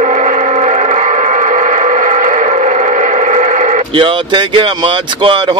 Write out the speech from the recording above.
Yo, take care, Mod Squad.